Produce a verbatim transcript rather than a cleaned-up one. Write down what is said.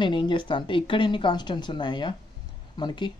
నేను ఏం చేస్తా అంటే ఇక్కడ ఎన్ని కాన్స్టెంట్స్ ఉన్నాయ్యా మనకి?